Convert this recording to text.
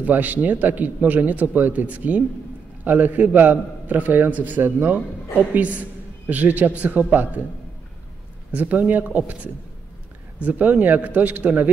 Właśnie taki może nieco poetycki, ale chyba trafiający w sedno opis życia psychopaty. Zupełnie jak obcy. Zupełnie jak ktoś, kto nawiedził